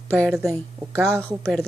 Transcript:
Perdem o carro, perdem.